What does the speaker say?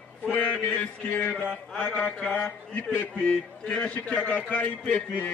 Foi à minha esquerda, HK e PP. Quem acha que HK e PP?